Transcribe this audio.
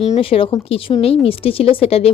সেরকম কিছু নেই, মিষ্টি ছিল সেটা দিয়ে।